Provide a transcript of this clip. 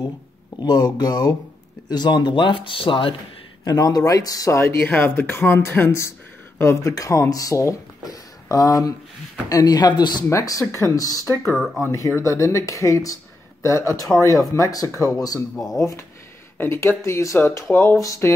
Logo is on the left side, and on the right side you have the contents of the console. And you have this Mexican sticker on here that indicates that Atari of Mexico was involved. And you get these 12 standard